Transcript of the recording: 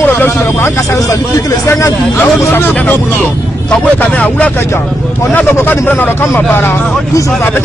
An ka san litre kelen 50 000, an ko san ko na wuli ka bɔ yen ka na yan, a wula ka jan. Ɔ, n'a dɔn ko k'a nin bara na k'a ma baara toujours a bɛ.